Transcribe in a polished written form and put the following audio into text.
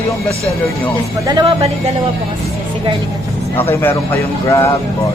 Yung bestseller nyo. Yes po, dalawa, balik dalawa po kasi si garlic at saka si Okay, meron kayong Grab.